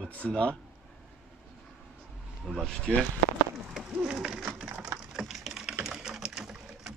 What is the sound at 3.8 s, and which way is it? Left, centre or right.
Speech, centre.